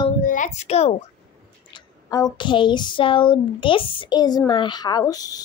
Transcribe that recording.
Let's go. Okay, so this is my house.